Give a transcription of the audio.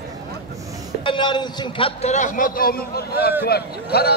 Uchun katta rahmat. Akbar.